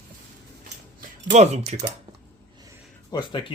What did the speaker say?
Два зубчика. Ось такі.